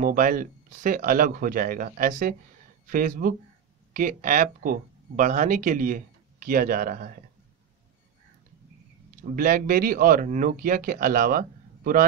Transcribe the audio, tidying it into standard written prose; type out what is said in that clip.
Mobile से अलग हो जाएगा। ऐसे फेसबुक के ऐप को बढ़ाने के लिए किया जा रहा है। ब्लैकबेरी और नोकिया के अलावा पुराने।